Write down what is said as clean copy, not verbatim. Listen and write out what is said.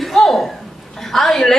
어. 아, 이.